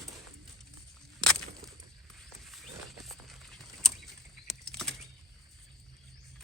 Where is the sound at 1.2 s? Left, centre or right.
Centre.